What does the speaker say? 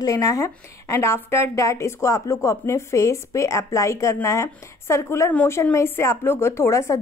लेना है and after that इसको आप लोग को अपने फेस पे अप्लाई करना है। सर्कुलर मोशन में इससे आप लोग थोड़ा सा।